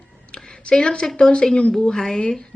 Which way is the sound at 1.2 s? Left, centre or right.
Left.